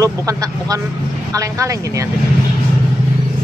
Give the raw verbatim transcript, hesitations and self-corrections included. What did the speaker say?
Bukan bukan kaleng-kaleng ini nanti.